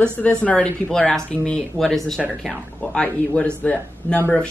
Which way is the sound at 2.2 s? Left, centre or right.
Centre.